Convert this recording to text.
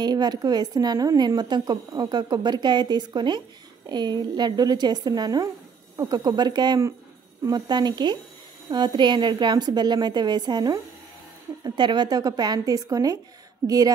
నెయ్యి వరకు వేస్తున్నాను. నేను మొత్తం ఒక కొబ్బరికాయ తీసుకొని ఈ లడ్డూలు చేస్తున్నాను. ఒక కొబ్బరికాయ మొత్తానికి 300 గ్రామ్స్ బెల్లం అయితే వేసాను. తర్వాత ఒక ప్యాన్ తీసుకొని గీరా.